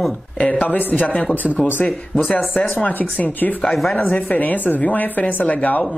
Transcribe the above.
Talvez já tenha acontecido com você, você acessa um artigo científico, aí vai nas referências, viu uma referência legal,